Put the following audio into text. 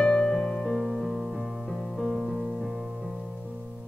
(no speech)